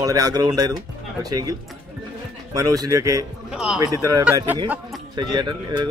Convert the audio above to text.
വളരെ ആഗ്രഹമുണ്ടായിരുന്നു. പക്ഷേ എങ്കിൽ മനോജിന്റെയൊക്കെ വെട്ടിത്തറ ബാറ്റിങ്, സജിയേട്ടൻ.